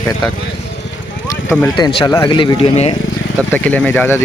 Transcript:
तक। तो मिलते हैं इंशाल्लाह अगली वीडियो में, तब तक के लिए हमें इजाज़त।